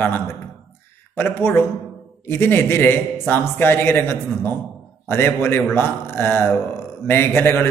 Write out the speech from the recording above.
കാണാൻ പറ്റും. പലപ്പോഴും ഇതിനെതിരെ സാംസ്കാരിക രംഗത്ത് നിന്നോ അതേപോലെയുള്ള മേഖലകളിൽ.